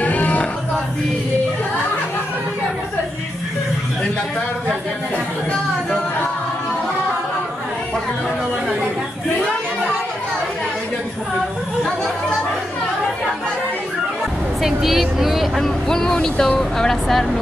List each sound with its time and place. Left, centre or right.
0.0 s music: left
14.6 s speech: centre